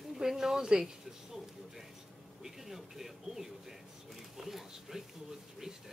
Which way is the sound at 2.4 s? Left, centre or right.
Centre.